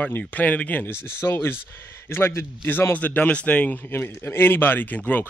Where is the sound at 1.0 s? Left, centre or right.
Left.